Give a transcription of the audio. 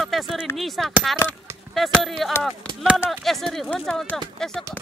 त्यसरी निसा खाएर त्यसरी ल ल यसरी हुन्छ हुन्छ यसो।